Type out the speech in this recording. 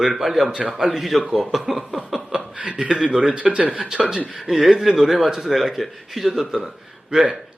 노래를 빨리 하면 제가 빨리 휘젓고 얘들이 노래를 천천히 천천히 얘들의 노래에 맞춰서 내가 이렇게 휘저었다는. 왜?